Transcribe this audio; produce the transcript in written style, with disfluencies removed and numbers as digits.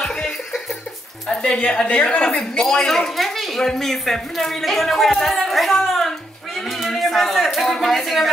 And then you're gonna be boiling. So heavy. When me said, me not really gonna wear that. Salon. Really, you hear me say every minute.